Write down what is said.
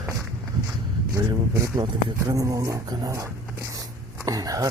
Мої любі передплатники україномовного каналу.